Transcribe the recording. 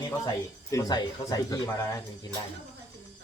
นี่เขาใส่ขี้มาแล้วนะถึงกินได้นะ